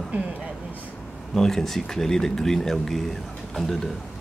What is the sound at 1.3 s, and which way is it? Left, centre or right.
Speech, centre.